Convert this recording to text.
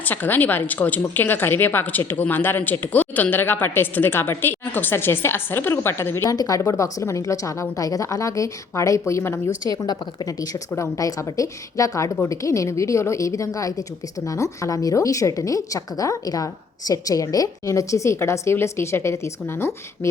చక్కగా నివారించుకోవచ్చు. ముఖ్యంగా కరివేపాకు చెట్టుకు, మందారం చెట్టుకు తొందరగా పట్టేస్తుంది కాబట్టి ఒకసారి చేస్తే అస్సలు పురుగు పట్టదు. ఇలాంటి కార్డ్బోర్డ్ బాక్సులు మన ఇంట్లో చాలా ఉంటాయి కదా, అలాగే పాడైపోయి మనం యూస్ చేయకుండా పక్కకు పెట్టిన టీ షర్ట్స్ కూడా ఉంటాయి కాబట్టి ఇలా కార్డ్బోర్డుకి నేను వీడియోలో ఏ విధంగా అయితే చూపిస్తున్నానో అలా మీరు టీ షర్ట్ని చక్కగా ఇలా సెట్ చేయండి. నేను వచ్చేసి ఇక్కడ sleeveless T shirt అయితే తీసుకున్నాను.